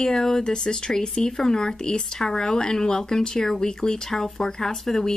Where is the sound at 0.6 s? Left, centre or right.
Centre.